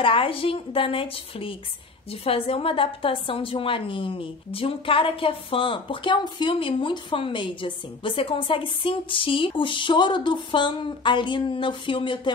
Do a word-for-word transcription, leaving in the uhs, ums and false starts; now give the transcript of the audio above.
Coragem da Netflix de fazer uma adaptação de um anime, de um cara que é fã, porque é um filme muito fan-made, assim. Você consegue sentir o choro do fã ali no filme o tempo.